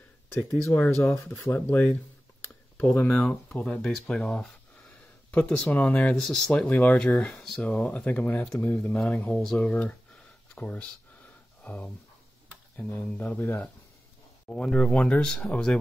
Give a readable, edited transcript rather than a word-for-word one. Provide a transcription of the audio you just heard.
Take these wires off with a flat blade, pull them out, pull that base plate off, put this one on there. This is slightly larger, so I think I'm going to have to move the mounting holes over, of course. And then that'll be that. Wonder of wonders, I was able